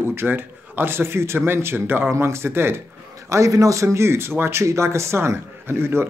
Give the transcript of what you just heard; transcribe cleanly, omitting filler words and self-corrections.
Dread are just a few to mention that are amongst the dead. I even know some youths who I treated like a son and who got